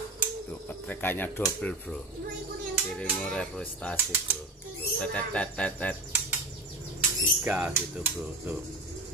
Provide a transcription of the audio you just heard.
Tuh ketrikannya double bro. Dirimu representasi bro. Tuh, tet tet tet tet. Tiga gitu bro tuh.